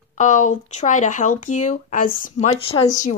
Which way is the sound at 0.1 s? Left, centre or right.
Left.